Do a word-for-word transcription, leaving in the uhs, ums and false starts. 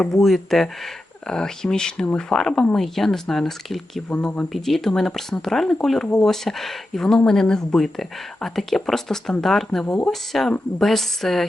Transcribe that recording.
Фарбуєте хімічними фарбами, я не знаю, наскільки воно вам підійде. У мене просто натуральний колір волосся, і воно в мене не вбите. А таке просто стандартне волосся без